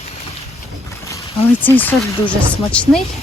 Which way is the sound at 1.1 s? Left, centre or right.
Centre.